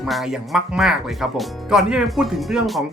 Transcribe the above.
มาอย่างมาก ๆ เลยครับผม ก่อนที่จะไปพูดถึงเรื่องของ